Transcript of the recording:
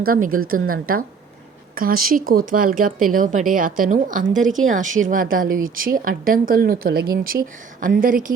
మిగులుతుందంట. కాశీ కోత్వాల్గా పిలువబడే అతను అందరికీ ఆశీర్వాదాలు ఇచ్చి అడ్డంకులను తొలగించి అందరికీ.